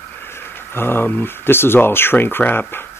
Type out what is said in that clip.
This is all shrink wrap.